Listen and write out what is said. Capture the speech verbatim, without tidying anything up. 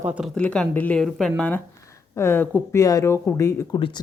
പത്രത്തിൽ കണ്ടില്ലേ, ഒരു പെണ്ണാന കുപ്പി ആരോ കുടി കുടിച്ചിട്ട്.